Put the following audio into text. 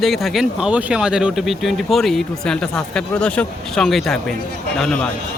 দেখে থাকেন অবশ্যই আমাদের OTV 24 YouTube চ্যানেলটা সাবস্ক্রাইব করে দর্শক সঙ্গেই থাকবেন। ধন্যবাদ।